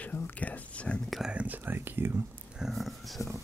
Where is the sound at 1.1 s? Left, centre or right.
Centre.